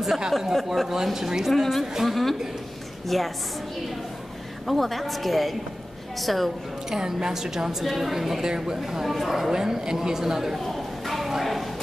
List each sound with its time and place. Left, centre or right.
0.5 s a woman's voice: centre
0.8 s a woman's voice: centre
1.5 s a woman's voice: centre
4.6 s a woman's voice: centre
6.9 s a woman's voice: centre
7.8 s a woman's voice: centre
8.4 s speech: centre
9.0 s a woman's voice: centre
9.5 s a woman's voice: centre
10.6 s clip-clop: centre